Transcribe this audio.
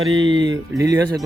લીલી હશે તો.